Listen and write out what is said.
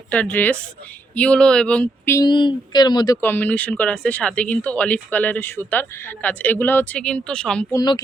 একটা dress yellow এবং পিঙ্কের মধ্যে কম্বিনেশন করা আছে, সাথে কিন্তু অলিভ কালারের সুতার কাজ। এগুলো হচ্ছে কিন্তু সম্পূর্ণ।